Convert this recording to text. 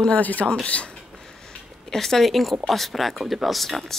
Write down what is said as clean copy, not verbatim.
Dat is iets anders. Herstel je inkoopafspraak op de Belstraat.